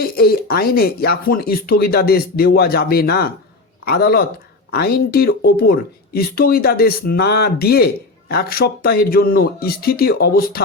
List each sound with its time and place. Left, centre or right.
0.0 s speech: left